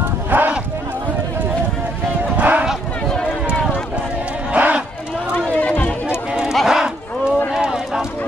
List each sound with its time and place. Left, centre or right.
0.3 s clip-clop: right
2.3 s a sound: right
3.1 s run: centre
4.5 s a sound: right
5.6 s music: left
6.3 s run: centre